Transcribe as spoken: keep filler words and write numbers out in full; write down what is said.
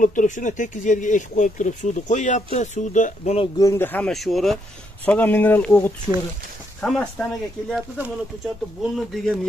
Turib shuni tekis yerga ekib qo'yib turib suvni qo'yyapti. Suvni buni go'ngni hamma sho'ri, solgan mineral o'g'it sho'ri hammasi tanaga kelyapti-da, buni ko'chatni burni degan.